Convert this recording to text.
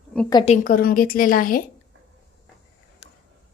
मी cutting करून घेतलेला आहे.